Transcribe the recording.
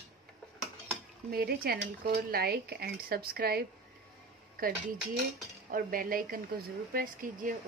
मेरे चैनल को like and subscribe कर दीजिए और बेल आइकन को ज़रूर प्रेस कीजिए।